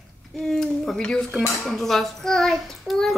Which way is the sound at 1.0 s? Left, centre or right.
Centre.